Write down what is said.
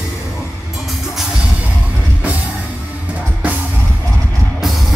(no speech)